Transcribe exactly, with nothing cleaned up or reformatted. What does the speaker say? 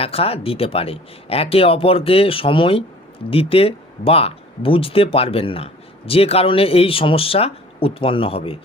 দেখা দিতে পারে। একে অপরকে সময় দিতে বা বুঝতে পারবেন না, যে কারণে এই সমস্যা উৎপন্ন হবে।